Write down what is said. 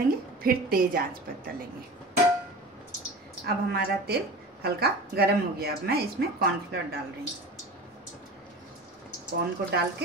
फिर तेज आंच पर तलेंगे। अब हमारा तेल हल्का गर्म हो गया। अब मैं इसमें कॉर्नफ्लोर डाल रही हूँ। कॉर्न को डाल के।